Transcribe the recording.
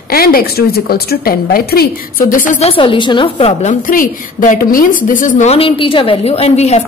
and x2 is equals to 10 by 3. So this is the solution of problem 3. That means this is non-integer value and we have